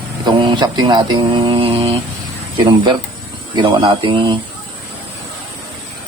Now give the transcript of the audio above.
Itong shafting nating kinumbert, ginawa nating.